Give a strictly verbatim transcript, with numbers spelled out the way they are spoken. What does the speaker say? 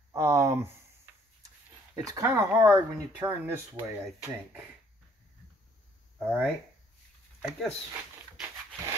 Um, it's kinda hard when you turn this way, I think. All right. I guess.